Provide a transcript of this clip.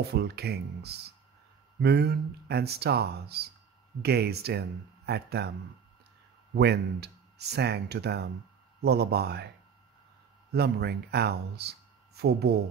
Awful kings. Moon and stars gazed in at them. Wind sang to them lullaby. Lumbering owls forbore.